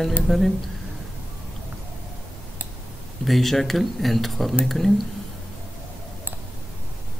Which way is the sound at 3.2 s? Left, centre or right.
Centre.